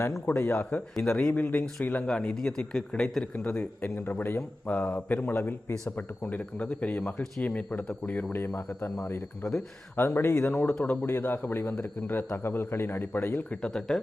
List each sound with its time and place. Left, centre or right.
0.3 s a man's voice: left
0.9 s a man's voice: centre
1.3 s a man's voice: left
2.0 s a man's voice: centre
3.3 s a man's voice: left
9.4 s speech: centre
10.2 s a man's voice: left
10.8 s a man's voice: centre
11.0 s a man's voice: left
12.4 s a man's voice: left
13.5 s a man's voice: centre